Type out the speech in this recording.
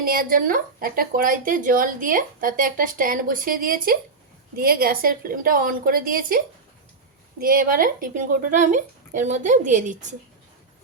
নেওয়ার জন্য একটা কড়াইতে জল দিয়ে তাতে একটা স্ট্যান্ড বসিয়ে দিয়েছি, দিয়ে গ্যাসের ফ্লেমটা অন করে দিয়েছি। দিয়ে এবারে টিফিন কৌটোটা আমি এর মধ্যে দিয়ে দিচ্ছি।